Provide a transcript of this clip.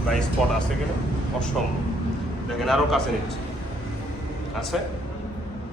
বা স্পট আছে কিনা, অসম্ভব। দেখেন, আরও কাছে নিচ্ছি, আছে।